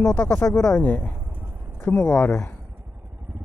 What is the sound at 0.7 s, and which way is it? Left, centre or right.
Speech, left.